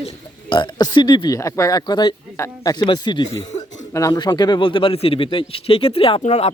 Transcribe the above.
CDP, এক কথায় একেবারে সিডিপি, মানে আমরা সংক্ষেপে বলতে পারি সিডিপি। তো সেই ক্ষেত্রে আপনার।